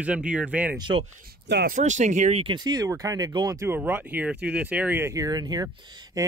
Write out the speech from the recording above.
Use them to your advantage. So first thing here, you can see that we're kind of going through a rut here through this area here and here.